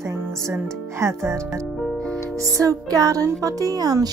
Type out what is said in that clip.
Things and heather. So Garen Bodian